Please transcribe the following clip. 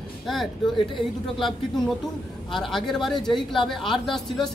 হ্যাঁ, তো এটা এই দুটো ক্লাব কিন্তু নতুন। আর আগের বারে যেই ক্লাবে আর দাস ছিল।